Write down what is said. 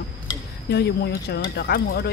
Yog yus mus yus tseem rov qab mus ua dua.